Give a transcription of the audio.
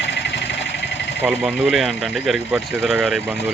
వాళ్ళ బంధువులే అంటండి, గరికపాటి సీతారావు గారి బంధువులు.